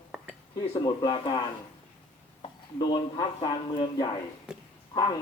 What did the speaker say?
ที่สมุทรปราการ โดนพรรคการเมืองใหญ่ ตั้ง